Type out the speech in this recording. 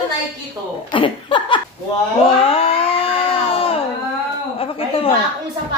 Nike to. Wow! Wow! Ah, pakita mo. May iba akong sapatos.